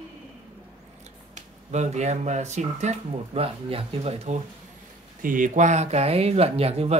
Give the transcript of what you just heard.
Vâng, thì em xin test một đoạn nhạc như vậy thôi. Thì qua cái đoạn nhạc như vậy.